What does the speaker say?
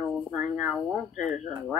Old thing I want is a.